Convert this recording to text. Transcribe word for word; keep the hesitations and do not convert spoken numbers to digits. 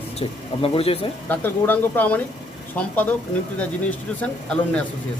ঠিক, আপনার পরিচয় স্যার? ডাক্তার গৌরাঙ্গ প্রামাণিক, সম্পাদক, নিমতিতা জিনি institution alumni association.